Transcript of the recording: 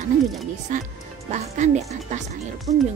Tanah juga bisa, bahkan di atas air pun juga.